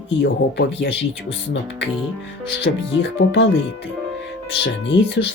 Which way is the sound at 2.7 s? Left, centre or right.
Left.